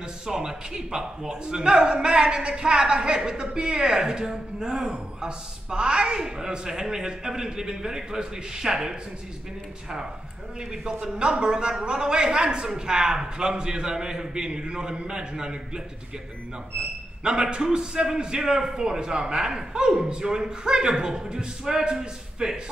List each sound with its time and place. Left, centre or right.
0.3 s a man's voice: centre
10.7 s a man's voice: centre
17.5 s a man's voice: right